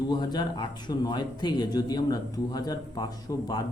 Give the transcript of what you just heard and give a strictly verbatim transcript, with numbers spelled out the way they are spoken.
দু হাজার আটশো নয় থেকে যদি আমরা দু হাজার পাঁচশো বাদ।